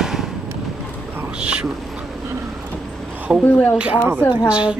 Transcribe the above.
Oh shoot. Holy Blue whales also cow, that thing is have